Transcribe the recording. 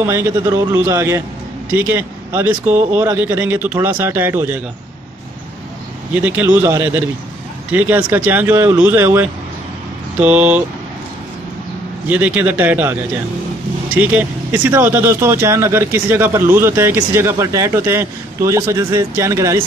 घुमाएंगे तो इधर और लूज़ आ गया, ठीक है। अब इसको और आगे करेंगे तो थोड़ा सा टाइट हो जाएगा। ये देखें लूज़ आ रहा है इधर भी, ठीक है। इसका चैन जो है वो लूज़ है हुआ है, तो ये देखें इधर टाइट आ गया चैन, ठीक है। इसी तरह होता है दोस्तों, चैन अगर किसी जगह पर लूज़ होता है, किसी जगह पर टाइट होते हैं, तो जिस वजह से चैन गरारी।